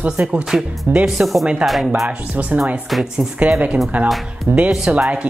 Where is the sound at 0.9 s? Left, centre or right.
Right.